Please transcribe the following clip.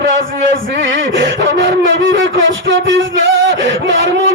রাজি আছি, আমার নবীরে কষ্ট দিস না, মারমু।